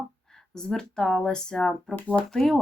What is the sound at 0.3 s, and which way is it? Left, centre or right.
Speech, centre.